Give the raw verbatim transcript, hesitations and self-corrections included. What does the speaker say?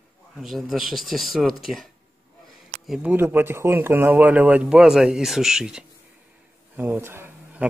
Уже до шестисотки. И буду потихоньку наваливать базой и сушить. Вот. А